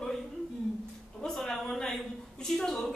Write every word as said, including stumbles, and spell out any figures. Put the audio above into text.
Ndokosaka ona uchiita zvauri.